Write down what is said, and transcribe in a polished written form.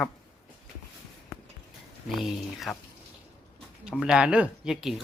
นี่ครับ ธรรมดาเนอะ อย่ากิ๋น